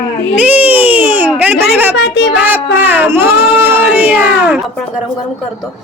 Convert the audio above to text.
3. Ganpati Bappa Morya. आपण गरम गरम करतो.